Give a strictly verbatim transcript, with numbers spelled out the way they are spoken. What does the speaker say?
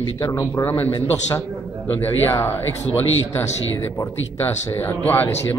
Invitaron a un programa en Mendoza, donde había exfutbolistas y deportistas eh, actuales y demás.